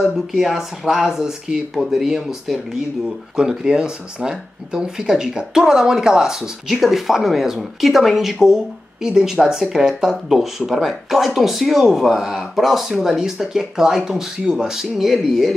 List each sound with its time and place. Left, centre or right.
0.3 s speech: centre
6.7 s speech: centre